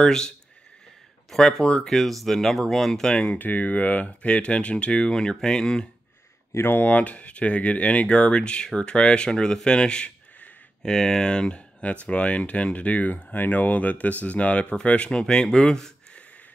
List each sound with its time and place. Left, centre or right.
0.0 s speech: centre
1.3 s speech: centre
3.3 s speech: left; by 5.9 s centre
6.8 s speech: left; by 15.9 s centre